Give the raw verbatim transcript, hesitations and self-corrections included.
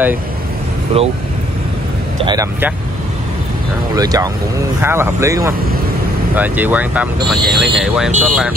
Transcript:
Blue chạy đầm chắc, một lựa chọn cũng khá là hợp lý đúng không? Rồi anh chị quan tâm cứ mạnh dạn liên hệ qua em shop.